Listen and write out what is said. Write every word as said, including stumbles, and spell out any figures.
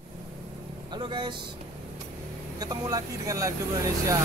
Halo guys, ketemu lagi dengan Laju Indonesia.